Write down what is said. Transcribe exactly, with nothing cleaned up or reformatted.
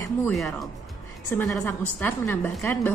Ya Rob. Sementara sang ustadz menambahkan bahwa